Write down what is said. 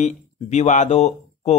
विवादों को।